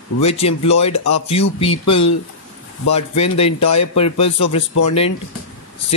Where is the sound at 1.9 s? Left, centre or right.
Left.